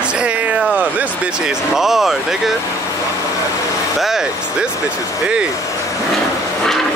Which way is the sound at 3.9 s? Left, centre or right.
Centre.